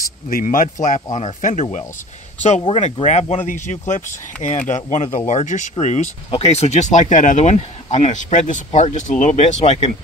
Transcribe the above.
The mud flap on our fender wells. So we're gonna grab one of these Uclips and one of the larger screws. Okay, so just like that other one, I'm gonna spread this apart just a little bit so I can